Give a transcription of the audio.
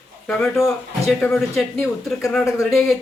Tomato, ಹಸಿ tomato chutney ಉತ್ತರ ಕರ್ನಾಟಕದ ರೆಡಿ ಆಗೈತಿ.